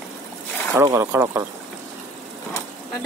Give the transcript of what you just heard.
खड़ो करो, खड़ो करो।